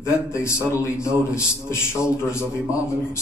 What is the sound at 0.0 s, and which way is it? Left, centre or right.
A man's voice, left.